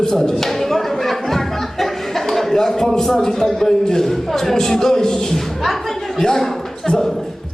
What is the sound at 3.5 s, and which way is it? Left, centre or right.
Speech, centre.